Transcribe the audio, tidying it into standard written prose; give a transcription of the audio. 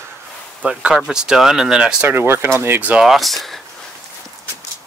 But carpet's done, and then I started working on the exhaust.